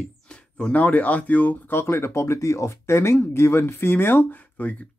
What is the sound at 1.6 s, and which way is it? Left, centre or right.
Speech, left.